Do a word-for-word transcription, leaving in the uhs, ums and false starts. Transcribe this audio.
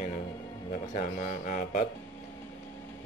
Ano, kasama ang apat.